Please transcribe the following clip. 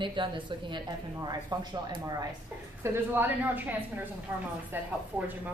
They've done this looking at fMRI, functional MRIs. So there's a lot of neurotransmitters and hormones that help forge emotions.